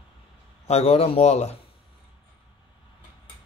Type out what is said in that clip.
Agora a mola.